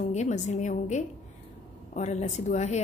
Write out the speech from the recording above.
होंगे, मज़े में होंगे और अल्लाह से दुआ है।